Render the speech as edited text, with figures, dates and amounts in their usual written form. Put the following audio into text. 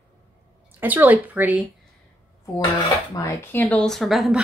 It's really pretty for my candles from Bath &